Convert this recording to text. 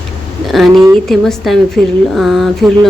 आणि इथे मस्त आम्ही फिरलो.